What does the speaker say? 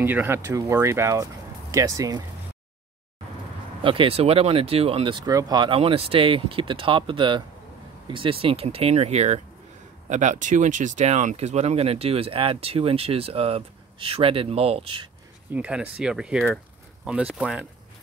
You don't have to worry about guessing. Okay, so what I want to do on this GroPot, I want to keep the top of the existing container here about 2 inches down, because what I'm going to do is add 2 inches of shredded mulch. You can kind of see over here on this plant.